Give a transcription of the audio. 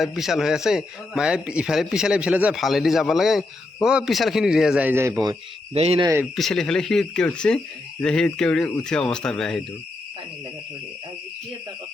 পিছাল হৈ আছে, মায়ে ইফালে পিছালে পিছালে যায়, ভালেদি যাব লাগে। অ' পিছালখিনি দিয়ে যায় যায় পয় দে সিনে পিছালি ইফালে সিতকে উঠছে যে সিতকে উঠি অৱস্থা বেয়া সেইটো। পানী লগা ধৰি আজি কি এটা কথা।